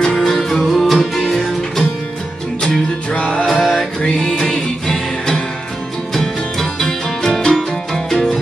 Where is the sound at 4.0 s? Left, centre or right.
Centre.